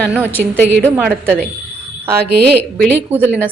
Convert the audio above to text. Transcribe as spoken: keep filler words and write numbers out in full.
ಚಿಂತೆಗೀಡು ಮಾಡುತ್ತದೆ. ಹಾಗೆಯೇ ಬಿಳಿ ಕೂದಲಿನ.